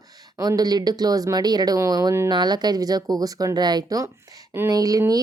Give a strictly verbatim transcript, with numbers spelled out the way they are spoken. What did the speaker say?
ಒಂದು lid close ಮಾಡಿ ಎರಡು ಒಂದು ನಾಲ್ಕೈದು ವಿಸಲ್ ಕೂಗಿಸ್ಕೊಂಡ್ರೆ ಆಯಿತು. ಇಲ್ಲಿ ನೀರು.